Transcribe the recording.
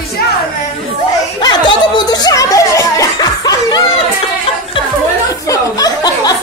Já, né? Não sei. Ah, todo mundo já, né, gente?